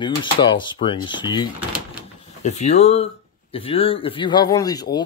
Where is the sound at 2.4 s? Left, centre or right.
Centre.